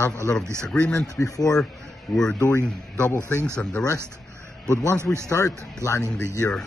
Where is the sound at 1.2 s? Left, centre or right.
Left.